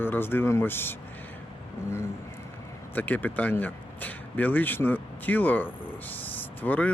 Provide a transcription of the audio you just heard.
Роздивимось таке питання. Біологічне тіло створило.